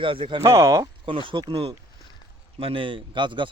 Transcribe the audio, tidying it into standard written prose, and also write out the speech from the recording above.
যেখানে কোনো শুকনো মানে গাছ।